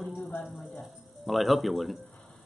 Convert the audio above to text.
What do you do about it in my death? Well, I'd hope you wouldn't.